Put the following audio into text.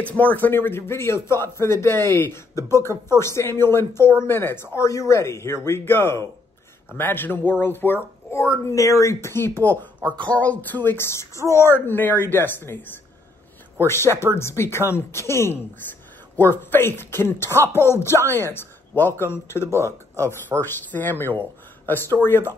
It's Mark Lanier with your video thought for the day, the book of 1 Samuel in 4 minutes. Are you ready? Here we go. Imagine a world where ordinary people are called to extraordinary destinies, where shepherds become kings, where faith can topple giants. Welcome to the book of 1 Samuel, a story of